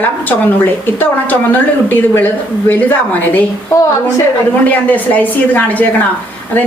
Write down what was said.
ചുമന്നുള്ളി. ഇത്തവണ ചുമന്നുള്ളി കിട്ടിയത് വലുതാ മോനെ. ദേ. ഓ, അത് ശരി. അതുകൊണ്ട് ഞാൻ സ്ലൈസ് ചെയ്ത് കാണിച്ചേക്കണ. അത്.